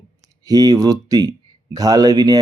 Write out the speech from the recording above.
ही वृत्ती घालविण्या.